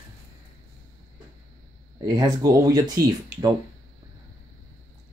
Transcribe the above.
It has to go over your teeth. Don't.